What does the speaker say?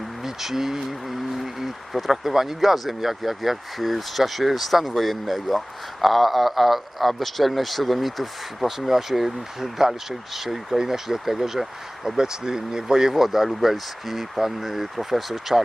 Bici i potraktowani gazem, jak w czasie stanu wojennego. A bezczelność sodomitów posunęła się w dalszej kolejności do tego, że obecny wojewoda lubelski, pan profesor